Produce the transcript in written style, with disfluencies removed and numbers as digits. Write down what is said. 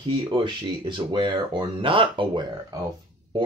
He or she is aware or not aware of.